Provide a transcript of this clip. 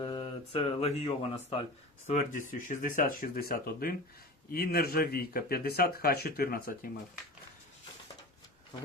Це легійована сталь з твердістю 60-61 і нержавійка 50Х14 МФ.